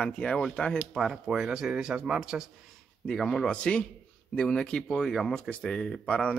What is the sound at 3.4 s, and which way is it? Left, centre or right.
Speech, left.